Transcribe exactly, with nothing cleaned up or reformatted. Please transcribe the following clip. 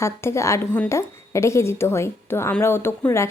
সাত থেকে আট ঘন্টা রেখে দিতে হয়। তো আমরা অতক্ষণ রাখি।